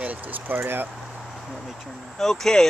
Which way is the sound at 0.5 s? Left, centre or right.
Right.